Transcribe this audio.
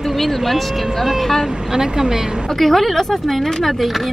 مين ال Munchkins؟ أنا بحب. أنا كمان. Okay، هول القصص اثنيناتنا ضايقين.